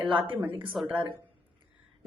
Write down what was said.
எல்லாத்தையும் மன்னிக்க சொல்றாரு.